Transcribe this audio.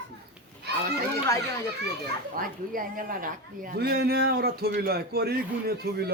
দুই এনে ওরা থবি লয় করি গুনে থবি।